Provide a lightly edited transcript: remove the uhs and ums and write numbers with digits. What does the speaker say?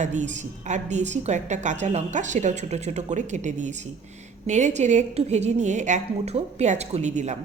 দিয়েছি, আর দিয়েছি কয়েকটা কাঁচা লঙ্কা, সেটাও ছোট ছোট করে কেটে দিয়েছি। নেড়ে চেড়ে একটু ভেজে নিয়ে এক মুঠো পেঁয়াজ কলি দিলাম।